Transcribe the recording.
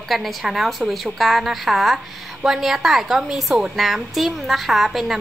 กันใน Channel Sweet Sugar นะคะ วันนี้ต่ายก็มีสูตรน้ำจิ้มนะคะ เป็นน้ำ